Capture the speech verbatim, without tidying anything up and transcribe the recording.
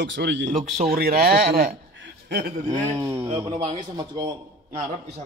Luxury iki. Luxury, rek, rek. Dadi ini Hmm. penumpangnya iso maju ke ngarep, iso.